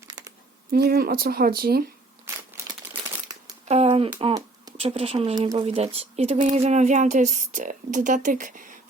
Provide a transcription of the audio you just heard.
Nie wiem, o co chodzi. O, przepraszam, że nie było widać. Ja tego nie zamawiałam, to jest dodatek.